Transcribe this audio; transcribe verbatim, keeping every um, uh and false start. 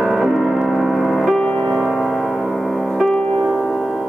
(no speech)